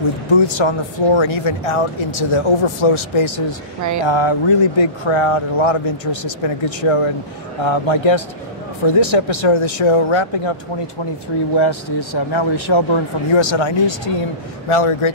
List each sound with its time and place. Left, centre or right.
0.3 s speech: left
11.5 s speech: left